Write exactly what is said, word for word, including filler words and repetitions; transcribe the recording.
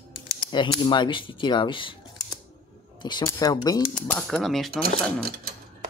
É ruim demais, viu, de tirar, viu? Tem que ser um ferro bem bacana mesmo, senão não sai não.